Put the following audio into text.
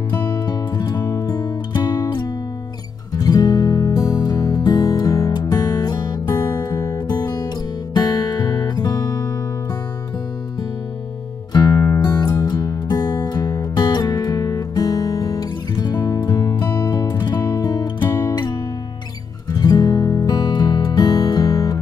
(no speech)